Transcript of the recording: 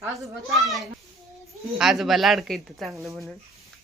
आजोबा चांगला आहे ना. आजोबा लाडकं इथं चांगलं म्हणून.